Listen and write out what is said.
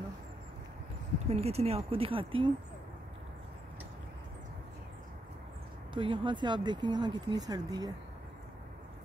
मैंने कहा चलिए आपको दिखाती हूँ। तो यहाँ से आप देखें यहाँ कितनी सर्दी है।